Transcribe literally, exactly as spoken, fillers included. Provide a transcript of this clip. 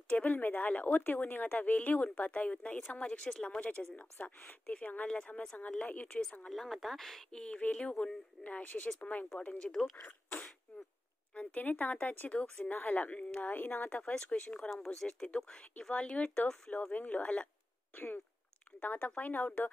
Table me da hala o te guni ngata value gun pata yutna i changma jikshis lamo ja jaz noksa te fi angal la chama sangal la yu chwe sangal la ngata i value gun shishes pama important ji du. Tene tanga ta chi duk zina hala ina ngata first question khorang buzir te duk evaluate the following lo hala. Tanga ta find out the.